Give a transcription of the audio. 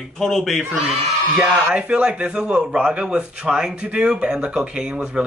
Total bae for me. Yeah, I feel like this is what Raga was trying to do, and the cocaine was really